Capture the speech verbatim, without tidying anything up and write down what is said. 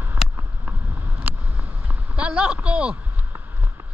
¡Está loco!